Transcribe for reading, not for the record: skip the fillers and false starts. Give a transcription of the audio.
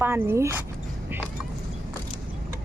পানি।